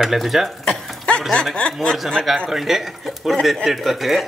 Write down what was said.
ಕಡಲೆ ಬೀಜ ಮೂರು ಜನಕ್ಕೆ ಹಾಕೊಂಡು ಹುರ್ದು ಎತ್ತಿಟ್ಕೋತೀವಿ.